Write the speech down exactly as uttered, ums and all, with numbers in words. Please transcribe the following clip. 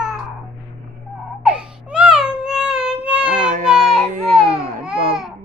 Ai, ai, ai, papai.